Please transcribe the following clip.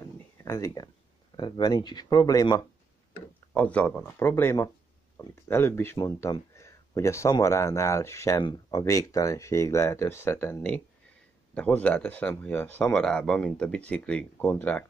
Ez igen. Ebben nincs is probléma. Azzal van a probléma, amit az előbb is mondtam, hogy a szamaránál sem a végtelenség lehet összetenni, de hozzáteszem, hogy a szamarában, mint a bicikli kontrák.